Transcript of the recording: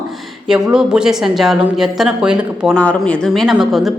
எவ்வளோ பூஜை செஞ்சாலும் எத்தனை கோயிலுக்கு போனாலும் எதுவுமே நமக்கு வந்து.